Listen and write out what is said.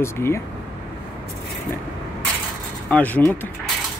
Guia, né? A junta.